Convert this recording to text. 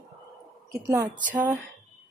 कितना अच्छा।